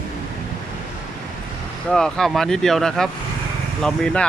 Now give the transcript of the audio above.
ก็เข้ามานิดเดียวนะครับ เรามีหน้า